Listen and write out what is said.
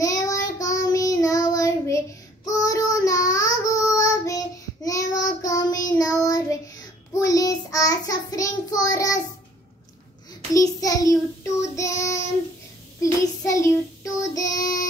Never come in our way. Corona go away, never come in our way. Police are suffering for us. Please salute to them. Please salute to them.